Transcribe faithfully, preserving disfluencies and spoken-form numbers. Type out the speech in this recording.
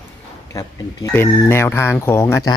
ครับเป็นเพียง เป็นแนวทางของอาจารย์